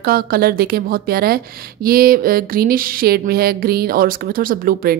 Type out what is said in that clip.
का कलर देखें बहुत प्यारा है। ये ग्रीनिश शेड में है, ग्रीन और उसके बाद थोड़ा सा ब्लू प्रिंट।